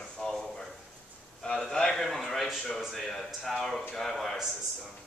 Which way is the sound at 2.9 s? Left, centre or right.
Centre.